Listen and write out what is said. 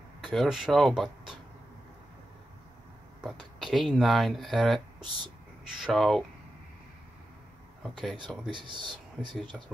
Kershaw, but K9 Shaw. Okay, so this is just